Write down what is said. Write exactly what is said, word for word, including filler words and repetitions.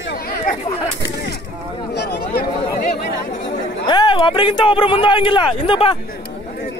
ಏ ಒಬ್ರಿಗಿಂತ ಒಬ್ರು ಮುಂದೆ ಹೋಗಂಗಿಲ್ಲ, ಹಿಂದೆ ಬಾ.